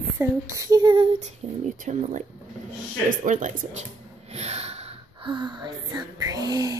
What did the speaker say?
So cute. Here, let me turn the light. Where's the light switch? Oh, so pretty.